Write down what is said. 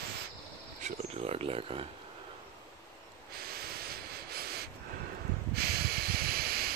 Zo, dit ruikt lekker.